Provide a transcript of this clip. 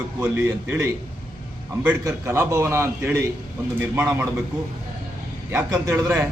ಅಲ್ಲಿ ಅಂತೇಳಿ ಅಂಬೇಡ್ಕರ್ ಕಲಾಭವನ ಅಂತೇಳಿ ಒಂದು ನಿರ್ಮಾಣ ಮಾಡಬೇಕು. ಯಾಕಂತ ಹೇಳಿದ್ರೆ.